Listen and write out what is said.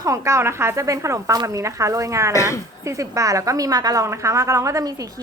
ของเก่านะคะ จะเป็นขนมปังแบบนี้นะคะโรยงานะ 40 บาท แล้วก็มีมาการองนะคะ มาการองก็จะมีสีเขียว